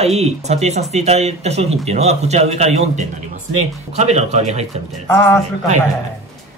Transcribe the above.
査定させていただいた商品っていうのは、こちら上から4点になりますね。カメラの代わりに入ってたみたいですね。ああ、それか。はいはいはい。